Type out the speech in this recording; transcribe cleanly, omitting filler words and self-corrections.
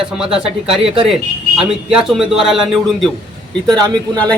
समाजासाठी कार्य करेल, आम्ही त्याच उमेदवाराला निवडून देऊ. इतर आम्ही कुणालाही.